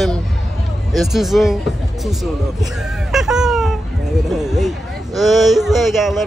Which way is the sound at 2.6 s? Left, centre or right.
Centre.